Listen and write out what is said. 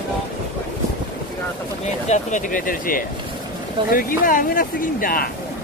めっちゃ集めてくれてるし、釘は危なすぎんだ。